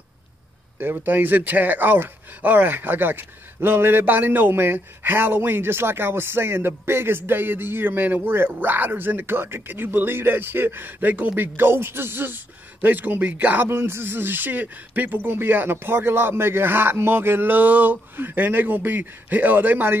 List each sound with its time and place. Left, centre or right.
0.7 s speech: right